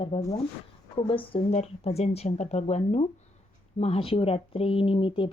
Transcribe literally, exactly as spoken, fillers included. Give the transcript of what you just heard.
ભગવાન ખૂબ જ સુંદર ભજન શંકર ભગવાનનું મહાશિવરાત્રિ નિમિત્તે.